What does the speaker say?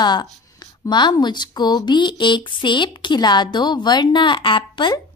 माँ मुझको भी एक सेब खिला दो वरना एप्पल।